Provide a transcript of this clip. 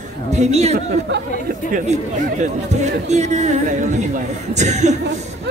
데미안. 데미안.